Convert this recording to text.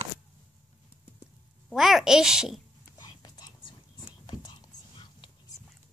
Where is she? No, pretends when you say pretends, you have to whisper.